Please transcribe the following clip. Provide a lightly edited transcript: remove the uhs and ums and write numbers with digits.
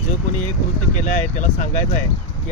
जो कोणी हे कृत्य केलं आहे त्याला सांगायचं आहे की.